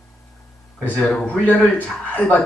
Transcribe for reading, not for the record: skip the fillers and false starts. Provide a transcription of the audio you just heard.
그래서 여러분 훈련을 잘 받.